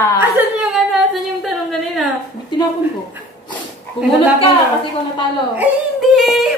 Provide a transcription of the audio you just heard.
Asan yung ano? Asan yung tanong kanina? Tinapon ko. Bumunot ka kasi ikaw natalo. Ay, hindi!